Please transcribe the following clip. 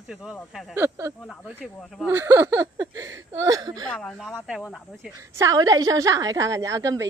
最多的老太太，我哪都去过是吧？你爸爸妈妈带我哪都去。下回带你上上海看看去啊，跟北。